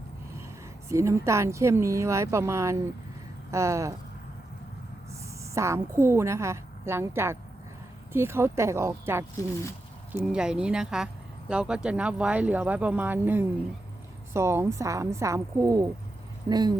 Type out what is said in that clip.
สีน้ำตาลเข้มนี้ไว้ประมาณ3คู่นะคะ หลังจาก ที่เขาแตกออกจากกิ่งใหญ่นี้นะคะ เราก็จะนับไว้เหลือไว้ประมาณ1 2 3 3คู่1